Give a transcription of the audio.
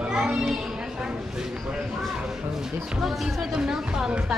Oh, this Look, these are the milk bottles.